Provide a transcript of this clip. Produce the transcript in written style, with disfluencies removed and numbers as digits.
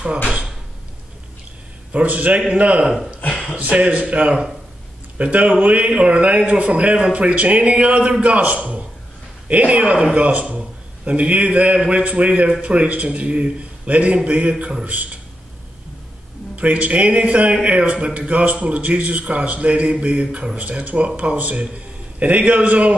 Christ. Verses 8 and 9 says, but though we or an angel from heaven preach any other gospel unto you than which we have preached unto you, let him be accursed. Preach anything else but the gospel of Jesus Christ, let him be accursed. That's what Paul said. And he goes on.